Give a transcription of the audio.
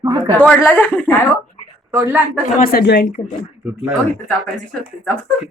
तोडला. काय हो, तोडला आता. असं जॉईंट करतो. तुटला. हो, इथं चापायची शोधते चाप.